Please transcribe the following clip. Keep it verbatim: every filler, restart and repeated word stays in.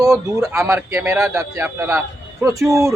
দূর আমার ক্যামেরা যাচ্ছে, আপনারা প্রচুর।